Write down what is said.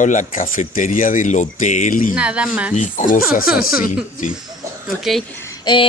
La cafetería del hotel y nada más. Y cosas así. Sí. Ok.